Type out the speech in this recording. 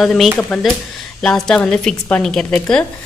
அதாவது மேக்கப் வந்து லாஸ்ட்டாக வந்து ஃபிக்ஸ் பண்ணிக்கிறதுக்கு.